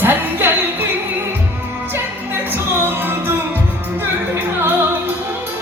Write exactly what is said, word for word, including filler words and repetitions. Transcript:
Sen geldin, cennet oldu dünya.